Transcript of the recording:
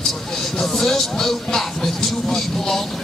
The first boat back with two people on.